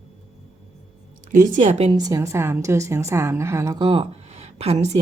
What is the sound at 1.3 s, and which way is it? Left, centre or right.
A woman's voice, right.